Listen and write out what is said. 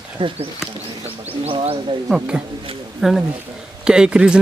Okay, रहने दीजिए। क्या एक रीज़न।